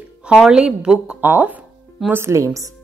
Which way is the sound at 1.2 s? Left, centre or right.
Right.